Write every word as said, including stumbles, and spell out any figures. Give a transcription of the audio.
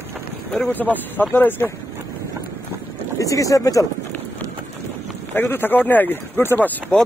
Very good, शाबाश, साथ में रह इसके, इसी की स्टेप में चल ताकि तुझे थकावट नहीं आएगी। गुड, शाबाश, बहुत।